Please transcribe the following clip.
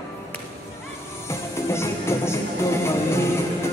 Pasito, pasito pa' mí.